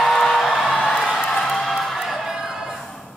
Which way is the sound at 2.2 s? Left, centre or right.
Centre.